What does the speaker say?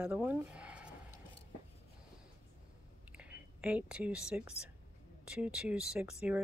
Another one. 826 226 0.